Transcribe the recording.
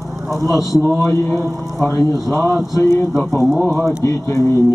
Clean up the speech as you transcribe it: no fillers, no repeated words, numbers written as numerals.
Обласної організації «Допомога дітям війни».